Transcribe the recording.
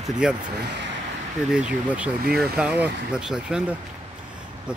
To the other three. It is your left side mirror power, left side fender, left